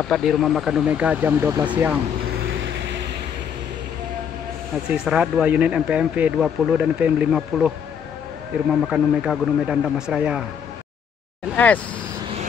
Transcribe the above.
Dapat di rumah makan Omega jam 12 siang. Masih istirahat 2 unit MPM V20 dan PM 50 di rumah makan Omega Gunung Medan Dharmasraya. NS.